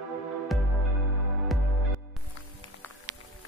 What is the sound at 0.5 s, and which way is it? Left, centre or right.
Music, centre.